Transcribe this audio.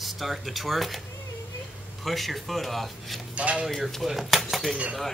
Start the twerk, push your foot off, follow your foot, spin your body.